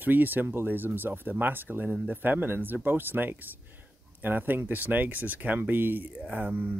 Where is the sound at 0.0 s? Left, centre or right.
Right.